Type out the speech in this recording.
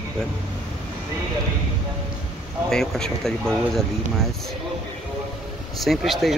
Bem, o cachorro tá de boas ali, mas sempre esteja.